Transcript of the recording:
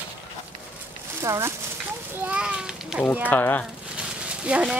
Sao đó? Ủa, khờ à? Giờ nè.